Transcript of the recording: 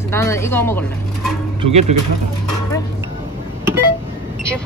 나는 이거 먹을래. 두 개 두 개 사자. 그래.